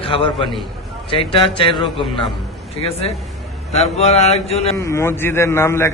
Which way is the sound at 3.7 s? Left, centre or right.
Centre.